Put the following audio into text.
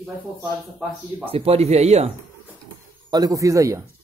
Vai fofar essa parte de baixo. Você pode ver aí, ó. Olha o que eu fiz aí, ó.